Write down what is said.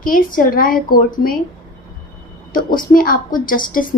Case चल रहा है कोर्ट में तो उसमें आपको जस्टिस।